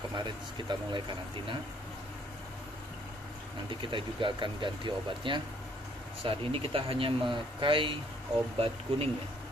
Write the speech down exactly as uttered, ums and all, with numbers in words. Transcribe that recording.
Kemarin kita mulai karantina. Nanti kita juga akan ganti obatnya. Saat ini kita hanya memakai obat kuning ya.